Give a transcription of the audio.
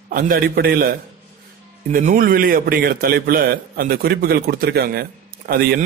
அந்த அடிப்படையில் இந்த நூல்வெளி அப்படிங்கிற தலைப்புல அந்த குறிப்புகள் கொடுத்திருக்காங்க. அது என்ன?